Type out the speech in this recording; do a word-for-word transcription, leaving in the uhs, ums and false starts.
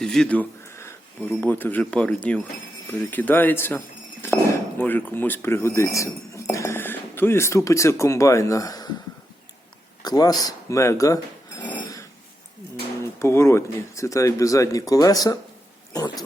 Відео, бо робота вже пару днів перекидається, може, комусь пригодиться. То є ступиця комбайна. Клас Мега. Поворотні. Це так якби задні колеса. От.